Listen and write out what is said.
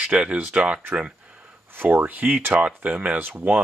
At his doctrine, for he taught them as one.